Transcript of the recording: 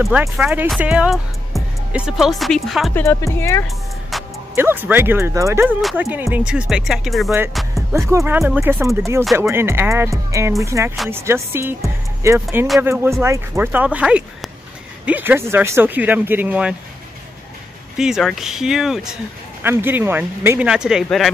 The Black Friday sale is supposed to be popping up in here. It looks regular though. It doesn't look like anything too spectacular, but let's go around and look at some of the deals that were in the ad, and we can actually just see if any of it was like worth all the hype. These dresses are so cute. I'm getting one. These are cute. I'm getting one. Maybe not today, but I'm